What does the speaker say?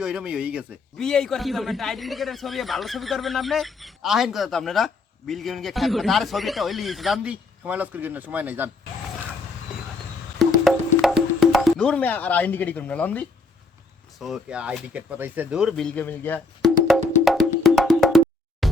ওইরকমই হয়ে গেছে। বিয়েই করতে যাবেন, একটা আইডেন্টি কার্ডের ছবি, ভালো ছবি করবেন আপনি। আহেন কথা তো আপনারা বিল গেম গিয়ে খেত তার ছবিটা হইলি জান দি, সময় লস করি না, সময় নাই, যান। দূর মে আর আইডি কার্ড করুন না লন্দি। So ID card পাতাইছে, দূর বিল গে মিল গিয়া।